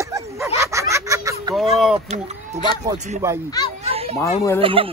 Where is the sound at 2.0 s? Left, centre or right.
Right.